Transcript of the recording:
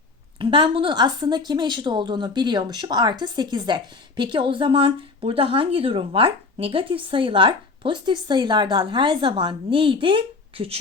Ben bunun aslında kime eşit olduğunu biliyormuşum, artı 8'e. Peki o zaman burada hangi durum var? Negatif sayılar pozitif sayılardan her zaman neydi? Küçük.